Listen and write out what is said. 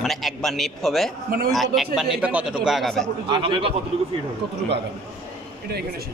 মানে একবার নিপ হবে, মানে ওই কথা হচ্ছে যে একবার নিপে কতটুকু আগাবে, আগাবে বা কতটুকু ফিড হবে, কতটুকু আগাবে, এটা এখানে।